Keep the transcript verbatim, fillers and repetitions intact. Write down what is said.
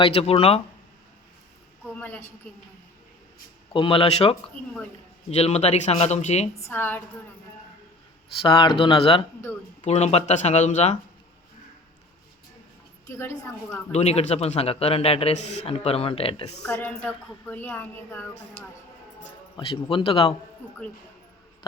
व्हायचं पूर्ण? कोमल अशोक इंगोले. कोमल अशोक इंगोले. जन्मतारीख सांगा तुमची. सहा आठ दोन हजार. सहा आठ दोन हजार. दोन. पूर्ण पत्ता सांगा तुमचा. तिकडे सांगू गाव? दोन्हीकडचा पण सांगा, करंट ॲड्रेस आणि permanent address. Current Khopoli आणि गावाकडे वाशी. अशी कोणतं गाव? उकळी.